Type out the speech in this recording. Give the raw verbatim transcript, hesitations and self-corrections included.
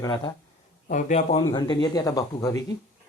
आता अर्ध्या पाऊण घंट्याने येते आता बापू घरी की.